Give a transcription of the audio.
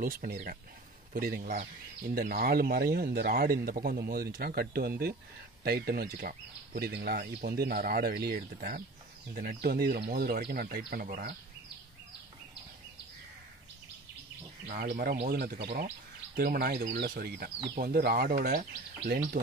Loose பண்ணியிருக்கேன், புரியுதுங்களா? இந்த 4 மரையும் இந்த ராடு இந்த பக்கம் வந்து மோதிருந்துச்சுன்னா கட்டு வந்து டைட்டுன்னு வச்சுக்கலாம், புரியுதுங்களா? இப்போ வந்து நான் ராடை வெளியே எடுத்துட்டேன். இந்த நெட்டு வந்து இதில் மோதுற வரைக்கும் நான் டைட் பண்ண போகிறேன். 4 மரம் மோதினதுக்கப்புறம் திரும்ப நான் இதை உள்ளே சொருகிட்டேன். இப்போ வந்து ராடோட லென்த்.